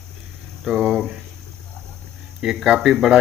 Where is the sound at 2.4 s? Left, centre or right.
Centre.